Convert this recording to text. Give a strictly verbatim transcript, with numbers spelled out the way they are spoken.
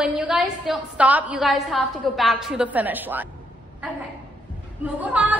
When you guys don't stop, you guys have to go back to the finish line. Okay. 무궁화.